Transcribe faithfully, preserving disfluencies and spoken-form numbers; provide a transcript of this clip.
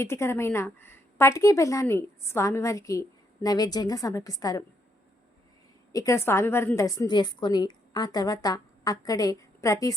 ప్రీతికరమైన పటికి బెల్లాన్ని స్వామివారికి నైవేద్యంగా సమర్పిస్తారు. ఇక్కడ స్వామివారిని దర్శనం చేసుకొని ఆ తర్వాత అక్కడే ప్రతి.